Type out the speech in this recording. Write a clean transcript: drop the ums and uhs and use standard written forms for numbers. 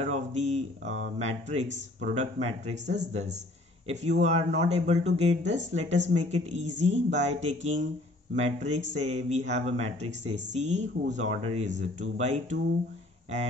Of the matrix, product matrix is this. If you are not able to get this, let us make it easy by taking matrix A. We have a matrix A C whose order is 2 by 2, and